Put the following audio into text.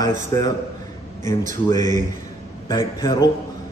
Step into a back pedal.